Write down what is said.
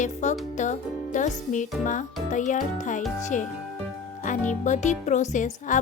ફક્ત 10 મિનિટમાં તૈયાર થાય છે. આની બધી પ્રોસેસ.